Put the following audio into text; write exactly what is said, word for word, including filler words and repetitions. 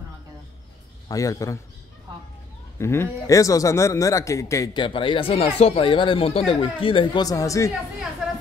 Ahí al perrón. Uh-huh. Eso, o sea, no era, no era que, que, que para ir a hacer una sopa, llevar el montón de whiskiles y cosas así.